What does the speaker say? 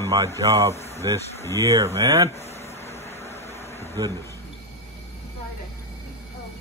My job this year, man. Goodness. Friday.